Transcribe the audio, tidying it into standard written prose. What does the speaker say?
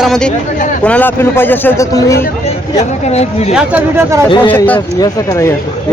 मध्ये कोणाला पिलू पाहिजे असेल तर तुम्ही याचा व्हिडिओ करा. पाहू शकता. याचं करा, याचं.